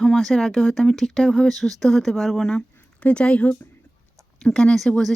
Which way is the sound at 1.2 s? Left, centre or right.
Centre.